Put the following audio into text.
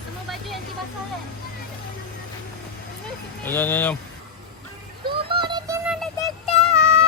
Semua baju anti basah kan? Jom, jom, jom. Semua dah turun dah.